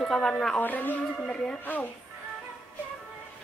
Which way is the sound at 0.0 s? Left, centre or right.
Centre.